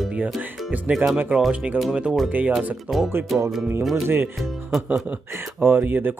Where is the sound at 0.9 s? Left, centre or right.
Right.